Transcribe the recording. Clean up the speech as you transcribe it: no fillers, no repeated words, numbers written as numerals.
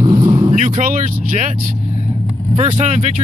New colors, jet. First time in Victory.